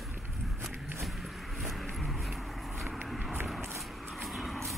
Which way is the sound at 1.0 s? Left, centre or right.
Centre.